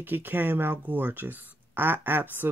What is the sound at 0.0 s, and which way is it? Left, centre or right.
Speech, right.